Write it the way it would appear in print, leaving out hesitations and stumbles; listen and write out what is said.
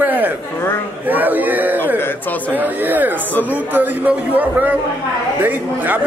Rap. For real? Hell yeah. Okay, talk to me. Hell yeah. Salute the, you know, URL. I've